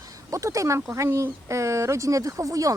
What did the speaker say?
Bo tutaj mam, kochani, rodzinę wychowującą.